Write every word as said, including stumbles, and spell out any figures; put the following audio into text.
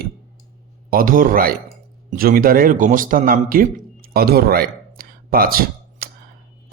অধর রায়। জমিদারের গোমস্তার নাম কি? অধর রায়। পাঁচ।